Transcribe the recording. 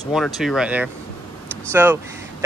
One or two right there. So